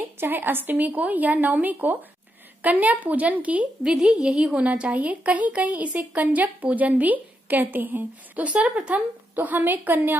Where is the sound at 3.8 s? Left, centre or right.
Centre.